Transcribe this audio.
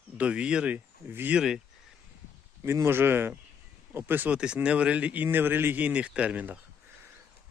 Довіри, віри. Він може описуватись і не в релігійних термінах.